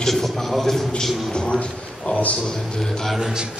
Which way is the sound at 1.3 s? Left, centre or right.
Left.